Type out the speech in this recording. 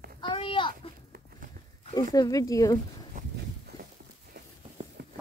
Hurry up. It's a video.